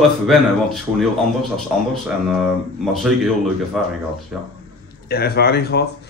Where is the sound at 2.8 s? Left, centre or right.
Centre.